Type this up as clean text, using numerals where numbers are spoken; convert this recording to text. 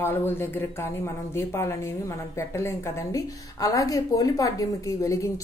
కాలువల దగ్గర కానీ మనం దీపాలు అనేవి మనం పెట్టలేం కదండి. అలాగే పోలిపాడ్యమికి వెలిగించే